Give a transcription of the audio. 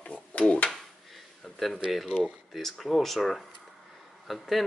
Look good. And then we look this closer, and then